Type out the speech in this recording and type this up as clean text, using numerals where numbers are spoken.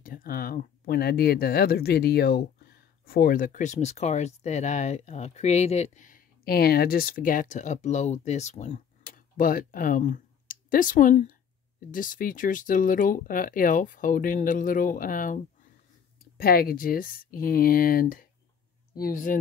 When I did the other video for the Christmas cards that I created, and I just forgot to upload this one. But this one just features the little elf holding the little packages and using